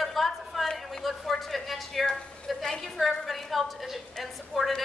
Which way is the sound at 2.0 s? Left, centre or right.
Centre.